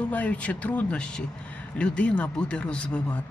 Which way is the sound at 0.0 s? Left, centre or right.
Left.